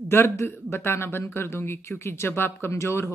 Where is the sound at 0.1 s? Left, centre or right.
Left.